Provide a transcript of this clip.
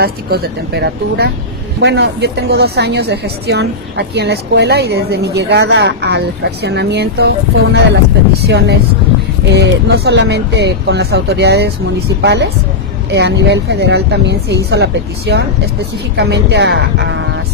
Drásticos de temperatura. Bueno, yo tengo 2 años de gestión aquí en la escuela y desde mi llegada al fraccionamiento fue una de las peticiones, no solamente con las autoridades municipales, a nivel federal también se hizo la petición, específicamente a